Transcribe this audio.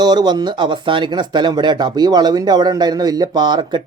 വന്ന് അവസാനിക്കുന്ന സ്ഥലം ഇവിടെ കേട്ടോ. അപ്പോൾ ഈ വളവിന്റെ അവിടെ ഉണ്ടായിരുന്ന വലിയ പാറക്കെട്ട്.